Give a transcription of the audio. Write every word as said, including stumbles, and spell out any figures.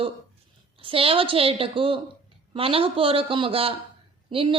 సేవ చేయుటకు మనఃపూర్వకముగా నిన్ను.